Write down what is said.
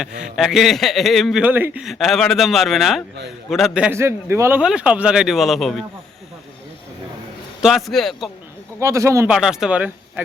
একে এমপি হলেই পাটের দাম বাড়বে না, গোটা দেশে ডেভেলপ হলে সব জায়গায় ডেভেলপ হবে। তো আজকে কত মন পাট আসতে পারে?